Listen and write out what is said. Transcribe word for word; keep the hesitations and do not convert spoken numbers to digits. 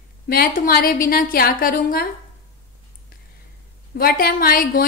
मैं तुम्हारे बिना क्या करूँगा? What am I going